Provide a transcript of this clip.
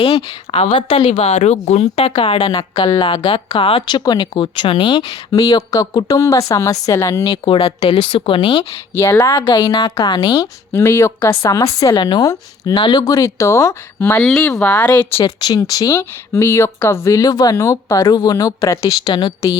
అవతలి వారు గుంటకాడ నక్కల్లాగా కాచుకొని కూర్చొని మీ యొక్క కుటుంబ సమస్యలన్నీ కూడా తెలుసుకొని ఎలాగైనా కానీ మీ యొక్క సమస్యలను నలుగురితో మళ్ళీ వారే చర్చించి మీ యొక్క విలువను, పరువును, ప్రతిష్టను.